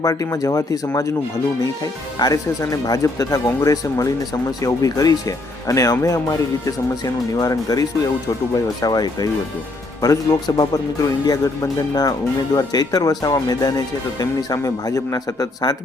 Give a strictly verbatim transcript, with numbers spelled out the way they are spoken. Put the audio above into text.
પાર્ટીમાં જવાથી સમાજનું ભલું નહીં થાય. આરએસએસ અને ભાજપ તથા કોંગ્રેસે મળીને સમસ્યા ઊભી કરી છે અને અમે અમારી રીતે સમસ્યાનું નિવારણ કરીશું, એવું છોટુભાઈ વસાવાએ કહ્યું હતું. ભરૂચ લોકસભા પર મિત્રો, ઇન્ડિયા ગઠબંધનના ઉમેદવાર ચૈતર વસાવા મેદાને છે, તો તેમની સામે ભાજપના સતત સાત.